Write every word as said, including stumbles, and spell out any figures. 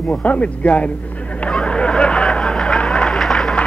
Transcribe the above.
Muhammad's guidance.